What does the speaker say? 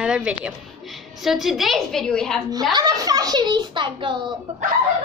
Another video. So today's video we have I'm a fashionista girl.